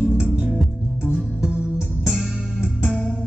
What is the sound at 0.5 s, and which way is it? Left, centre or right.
Music, centre.